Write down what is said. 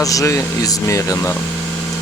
Измерено.